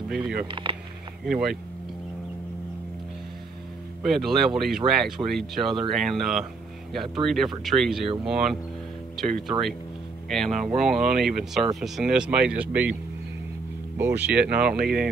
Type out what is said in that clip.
Video. Anyway, we had to level these racks with each other, and got three different trees here. 1, 2, 3, and we're on an uneven surface, and this may just be bullshit, and I don't need any.